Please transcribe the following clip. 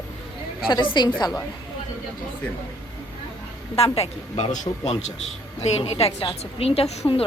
সাথে same salwar. Same. দামটা কি? 1250। দেন এটা একটা আছে, প্রিন্টটা সুন্দর।